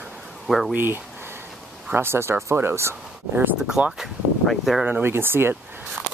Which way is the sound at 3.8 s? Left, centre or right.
Right.